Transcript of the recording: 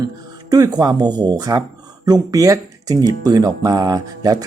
ด้วยความโมโหครับ ลุงเปียกจึงหยิบปืนออกมาแล้ว